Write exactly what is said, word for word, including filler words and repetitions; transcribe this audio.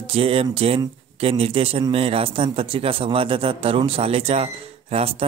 जे M Jain के निर्देशन में राजस्थान पत्रिका संवाददाता तरुण सालेचा, राजस्थान।